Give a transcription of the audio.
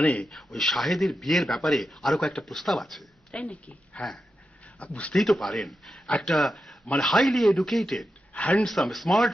মানে ওই শাহেদের বিয়ের ব্যাপারে আরো কয়েকটা প্রস্তাব আছে। তাই নাকি? হ্যাঁ, বুঝতেই তো পারেন, একটা মানে highly educated, handsome, smart.